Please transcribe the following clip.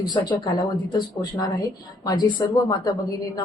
दिवसाच्या कालावधीतच पोहोचणार आहे. माझी सर्व माता भगिनींना.